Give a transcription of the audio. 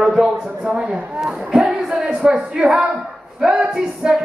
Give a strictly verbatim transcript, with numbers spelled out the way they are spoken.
Adults, I'm telling you. Okay, here's the next question. You have thirty seconds.